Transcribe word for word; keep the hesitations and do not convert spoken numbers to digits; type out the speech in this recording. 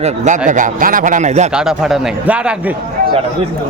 দাঁত দেখা, কাটা ফাটা নাই, দেখ। কাটা ফাটা নাই। যা ডাক দে।